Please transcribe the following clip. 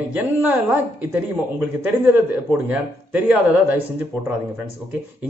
என்னெல்லாம் தெரியுமோ உங்களுக்கு தெரிஞ்சதை போடுங்க, தெரியாததை தயவு செஞ்சு போட்டுறாதீங்க ஃப்ரெண்ட்ஸ். ஓகே.